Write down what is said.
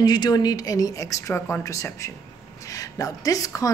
And you don't need any extra contraception. Now, this